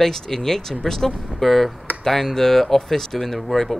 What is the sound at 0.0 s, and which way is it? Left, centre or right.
Speech, centre.